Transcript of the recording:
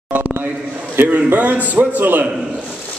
Night here in Bern, Switzerland.